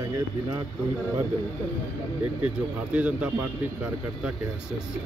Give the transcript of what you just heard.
बिना कोई पद एक के जो भारतीय जनता पार्टी कार्यकर्ता के हैसियत से।